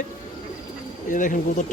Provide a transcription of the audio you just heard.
এই দেখেন কবুতরটা।